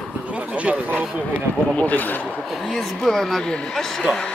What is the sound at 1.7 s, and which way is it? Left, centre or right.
Speech, left.